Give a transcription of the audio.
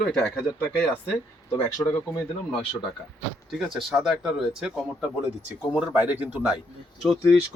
এটা 1000 টাকাই আছে, তবে 100 টাকা কমিয়ে দিলাম, 900 টাকা। ঠিক আছে, সাদা একটা রয়েছে, কোমরটা বলে দিচ্ছি, কোমরের বাইরে কিন্তু নাই। 34।